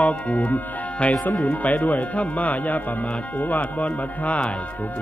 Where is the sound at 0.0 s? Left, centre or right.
Left.